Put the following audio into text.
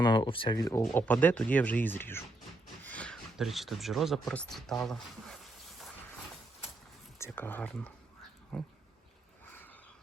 Вона вся опаде, тоді я вже її зріжу. До речі, тут вже роза порозцвітала. Це яка гарна.